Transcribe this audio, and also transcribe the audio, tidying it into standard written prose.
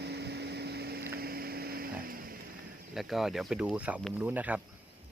แล้วก็เดี๋ยวไปดูเสามุมนู้นนะครับ